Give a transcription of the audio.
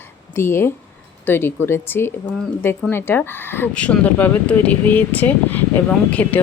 দিয়ে তৈরি করেছি এবং দেখুন এটা খুব সুন্দরভাবে তৈরি হয়েছে এবং খেতে।